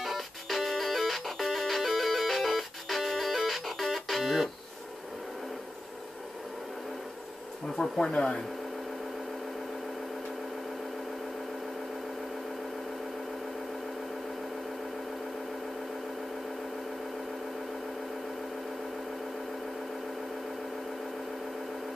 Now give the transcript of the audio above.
Here we go. 104.9.